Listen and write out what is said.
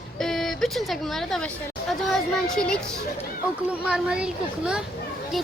Bütün takımlara da başarılar. Adım Özmen Çelik. Okulum Marmara İlkokulu.